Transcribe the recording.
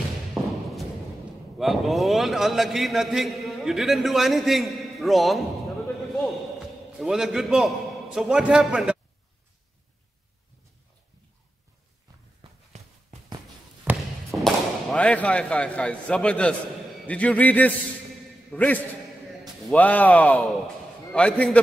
Well bowled, unlucky, nothing. You didn't do anything wrong. That was a good ball. It was a good ball. So what happened? Hi, hi, hi, hi. Zabardast. Did you read his wrist? Wow. I think the